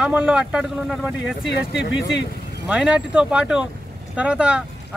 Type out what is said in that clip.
గ్రామంలో అట్టడుగులు ఉన్నటువంటి SC, ST, BC, మైనార్టీతో పాటు తర్వాత